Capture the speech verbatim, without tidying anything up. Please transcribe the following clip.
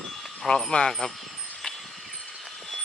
เพราะมากครับ